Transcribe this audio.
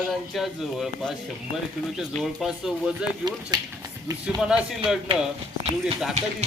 महाराजांच्या जवळपास 100 किलोच्या जवळपास वजन घेऊन दुश्मनाशी लढणं एवढी ताकद.